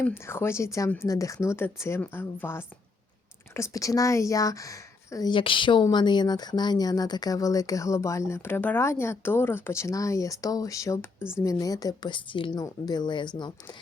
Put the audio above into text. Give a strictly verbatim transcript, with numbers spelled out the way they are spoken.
Хочеться надихнути цим вас. Розпочинаю я, якщо у мене є натхнення на таке велике глобальне прибирання, то розпочинаю я з того, щоб змінити постільну білизну.